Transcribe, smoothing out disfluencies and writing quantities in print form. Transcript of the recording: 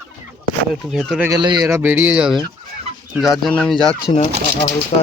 একটু ভেতরে গেলেই এরা বেরিয়ে যাবে, যার জন্য আমি যাচ্ছি না। হালকা।